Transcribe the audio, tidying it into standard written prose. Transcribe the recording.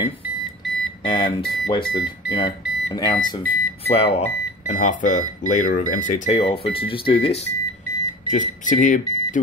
And wasted, you know, an ounce of flour and half a liter of MCT oil for to just do this. Just sit here, do.